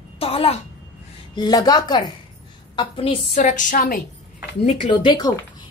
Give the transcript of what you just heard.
ताला लगाकर अपनी सुरक्षा में निकलो। देखो।